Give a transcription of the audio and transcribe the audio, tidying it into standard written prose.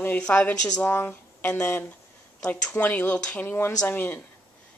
Maybe 5 inches long, and then like 20 little tiny ones. I mean,